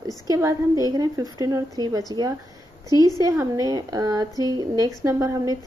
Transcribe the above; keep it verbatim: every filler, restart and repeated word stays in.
इसके बाद हम देख रहे हैं फिफ्टीन और थ्री बच गया। थ्री से हमने three next number हमने।